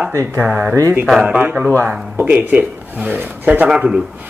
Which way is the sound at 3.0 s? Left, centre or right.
Right.